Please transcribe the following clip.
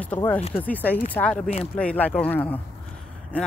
The world, because he say he tired of being played like a runner. And